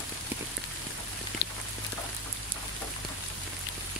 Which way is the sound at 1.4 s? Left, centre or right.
Left.